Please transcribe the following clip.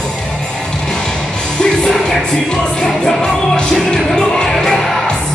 Ты закатила скандал в очередной раз.